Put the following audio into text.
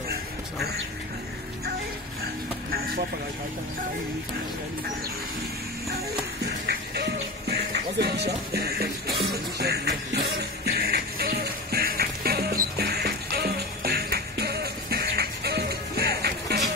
Wazengisha.